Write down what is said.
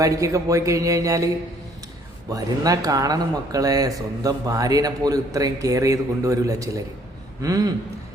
പരിപാടിക്കൊക്കെ പോയി കഴിഞ്ഞാൽ വരുന്ന കാണണം മക്കളെ, സ്വന്തം ഭാര്യേനെ പോലും ഇത്രയും കെയർ ചെയ്ത് കൊണ്ടുവരില്ല ചിലർ.